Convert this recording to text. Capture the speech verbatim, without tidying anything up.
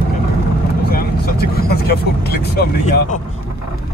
procent, så att det går ganska fort liksom. Det är inga...